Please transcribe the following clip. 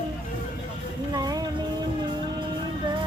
नैनी नींद।